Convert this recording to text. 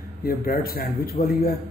ये bread sandwich वाली है।